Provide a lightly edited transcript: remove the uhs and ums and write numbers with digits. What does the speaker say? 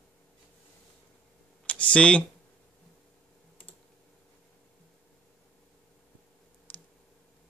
See?